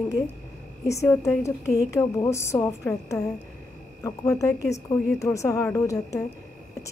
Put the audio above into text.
इससे होता है कि जो केक है वो बहुत सॉफ्ट रहता है। आपको पता है कि इसको ये थोड़ा सा हार्ड हो जाता है।